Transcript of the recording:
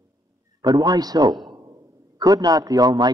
But why so? Could not the Almighty